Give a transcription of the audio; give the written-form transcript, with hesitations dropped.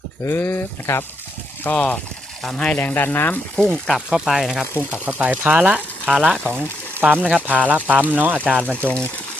คือนะครับ ก็ทำให้แรงดันน้ำพุ่งกลับเข้าไปนะครับ พุ่งกลับเข้าไปภาระของปั๊มนะครับ ภาระปั๊มเนาะอาจารย์บรรจง